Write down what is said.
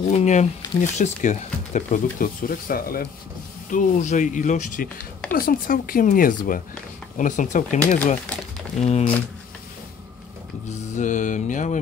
Ogólnie nie wszystkie te produkty od Surexa, ale w dużej ilości one są całkiem niezłe. One są całkiem niezłe. Miałem